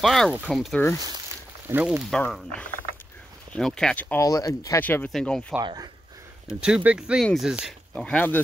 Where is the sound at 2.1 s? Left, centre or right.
Centre.